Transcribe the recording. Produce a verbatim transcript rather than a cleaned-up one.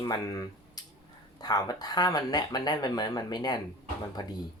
มัน ถามว่าถ้ามันแน่นมันแน่นไปไหมมันไม่แน่นมันพอดี